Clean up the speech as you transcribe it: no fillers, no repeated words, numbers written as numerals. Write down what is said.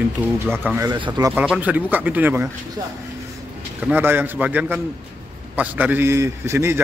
Pintu belakang LS 188 bisa dibuka pintunya, Bang ya? Bisa. Karena ada yang sebagian kan pas dari di sini.